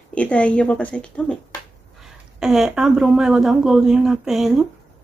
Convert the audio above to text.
E daí eu vou passar aqui também. A bruma, ela dá um glowzinho na pele.